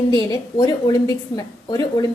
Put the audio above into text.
ഇന്ത്യയിലെ ഒരു ഒളിമ്പിക്സ്.